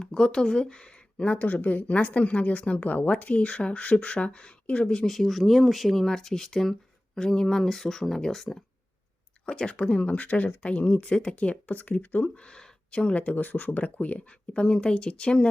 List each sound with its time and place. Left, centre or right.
0.0 s speech: centre
1.4 s a woman's voice: left
5.0 s speech: centre
6.1 s speech: centre
9.5 s a woman's voice: centre
14.6 s speech: centre